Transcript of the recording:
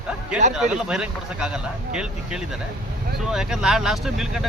ಕೇಳಿದ್ದಾರೆ, ಅವೆಲ್ಲ ಬಹಿರಂಗ ಪಡಿಸೋಕ್ಕಾಗಲ್ಲ. ಕೇಳಿದ್ದಾರೆ. ಸೊ ಯಾಕಂದ್ರೆ ಲಾಸ್ಟ್ ಟೈಮ್ ನೀಲ್ಕಂಠ.